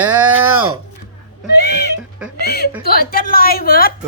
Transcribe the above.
แล้ว ตัวจนลอยเบิด